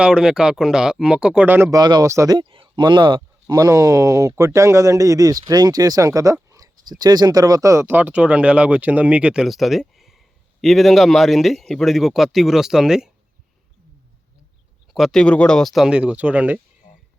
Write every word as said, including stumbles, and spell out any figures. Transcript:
రావడమే కాకుండా మొక్క కూడాను బాగా వస్తుంది. మొన్న మనం కొట్టాం కదండి, ఇది స్ప్రేయింగ్ చేసాం కదా, చేసిన తర్వాత తోట చూడండి ఎలాగొచ్చిందో మీకే తెలుస్తుంది. ఈ విధంగా మారింది. ఇప్పుడు ఇదిగో కొత్త ఇగురు వస్తుంది, కొత్త ఇగురు కూడా వస్తుంది. ఇదిగో చూడండి.